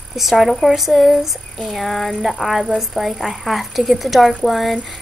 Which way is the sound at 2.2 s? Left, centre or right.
Centre.